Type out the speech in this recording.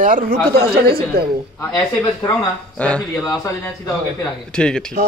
यार रुक तो ऐसा ले सकता है वो। हाँ, ऐसे बस खड़ा होना, स्टेप नहीं लिया, आसा लेना सीधा हो गया फिर आगे। ठीक है ठीक।